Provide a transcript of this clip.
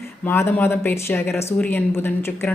மாதம் மாதம் பயிற்சியாகிற சூரியன், புதன், சுக்கிரன்.